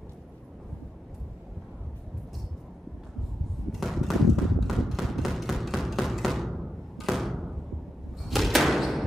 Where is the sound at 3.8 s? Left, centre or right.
Centre.